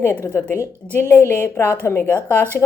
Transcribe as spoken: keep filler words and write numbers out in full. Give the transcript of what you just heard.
നേതൃത്വത്തിൽ ജില്ലയിലെ പ്രാഥമിക കാർഷിക.